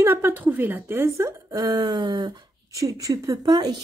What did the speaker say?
Tu n'as pas trouvé la thèse, tu peux pas.